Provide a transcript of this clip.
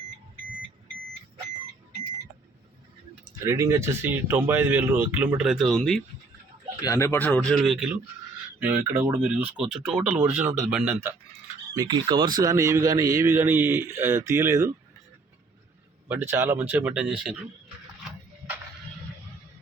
Reading వచ్చేసి 95,000 kilometre అయితే ఉంది. 100% original vehicle. మేము ఇక్కడ కూడా మీరు చూసుకోవచ్చు, టోటల్ ఒరిజినల్ ఉంటుంది బండి అంతా. మీకు ఈ కవర్స్ కానీ ఏవి కానీ తీయలేదు. బండి చాలా మంచిగా మెయింటైన్ చేసిండ్రు.